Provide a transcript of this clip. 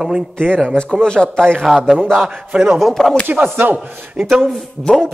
Fórmula inteira, mas como eu já tá errada, não dá. Falei, não, vamos pra motivação. Então, vamos.